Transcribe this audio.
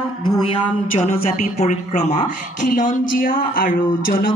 ভূঞাম জনজাতি পৰিক্ৰমা, খিলঞ্জীয়া আৰু জন।